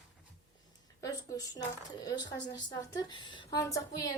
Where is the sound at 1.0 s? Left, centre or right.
Centre.